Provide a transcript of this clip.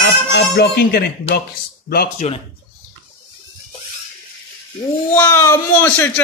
आप ब्लॉकिंग करें, ब्लॉक्स जोड़ें। वाह, मॉन्स्टर।